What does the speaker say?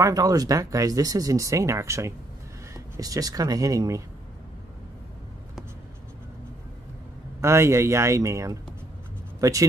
$5 back, guys. This is insane, actually. It's just kind of hitting me. Ay, ay, ay, man. But you